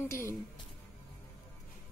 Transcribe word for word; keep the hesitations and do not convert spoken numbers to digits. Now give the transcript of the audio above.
Nineteen.